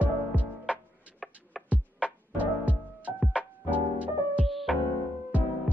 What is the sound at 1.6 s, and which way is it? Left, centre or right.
Music, right.